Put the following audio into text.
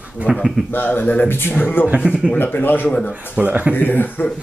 Voilà. Bah, elle a l'habitude maintenant, on l'appellera Johanna. Voilà. Et,